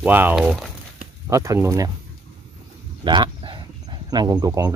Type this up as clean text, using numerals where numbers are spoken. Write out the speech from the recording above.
Wow, hết thân luôn nè. Đã, năng con chuột còn.